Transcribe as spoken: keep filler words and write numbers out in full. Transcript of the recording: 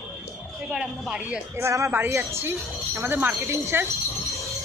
এবার আমরা বাড়ি যাচ্ছি। এবার আমরা বাড়ি যাচ্ছি, আমাদের মার্কেটিং শেষ।